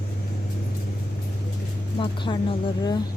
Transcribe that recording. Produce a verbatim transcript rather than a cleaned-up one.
Makarnaları.